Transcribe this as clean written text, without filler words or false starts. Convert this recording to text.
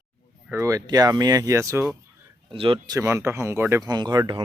আৰু এতিয়া আমি আহি আছোঁ য'ত শ্ৰীমন্ত শংকৰদেৱ সংঘৰ।